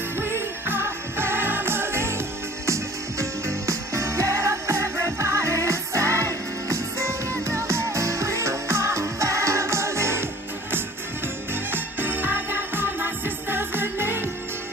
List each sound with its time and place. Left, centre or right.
0.2 s music: right
11.7 s music: right